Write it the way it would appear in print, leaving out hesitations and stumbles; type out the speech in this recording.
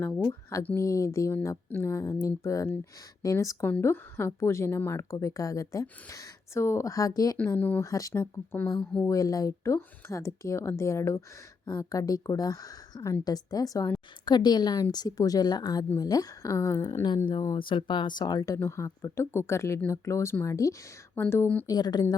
ನಾವು ಅಗ್ನಿ ದೇವನ್ನ ನೆನೆಸ್ಕೊಂಡು ಪೂಜೆನ ಮಾಡ್ಕೋಬೇಕಾಗತ್ತೆ. ಸೊ ಹಾಗೆ ನಾನು ಅರ್ಶಿನ ಕುಂಕುಮ ಹೂವು ಎಲ್ಲ ಇಟ್ಟು ಅದಕ್ಕೆ ಒಂದೆರಡು ಕಡ್ಡಿ ಕೂಡ ಅಂಟಿಸ್ದೆ. ಸೊ ಕಡ್ಡಿ ಎಲ್ಲ ಅಂಟಿಸಿ ಪೂಜೆ ಎಲ್ಲ ಆದಮೇಲೆ ನಾನು ಸ್ವಲ್ಪ ಸಾಲ್ಟನ್ನು ಹಾಕಿಬಿಟ್ಟು ಕುಕ್ಕರ್ ಲಿಡ್ನ ಕ್ಲೋಸ್ ಮಾಡಿ ಒಂದು 2ರಿಂದ.